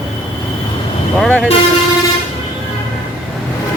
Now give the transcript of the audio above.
পরোটা খাইতেছেন?